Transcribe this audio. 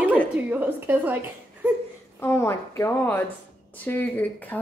You like do yours, because like. Oh my god. Two good.